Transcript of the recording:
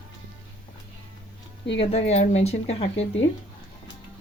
ಈಗ ಅದಾಗ 2 ಮೆಣಸಿನ್ಕಾಯಿ ಹಾಕೈತಿ.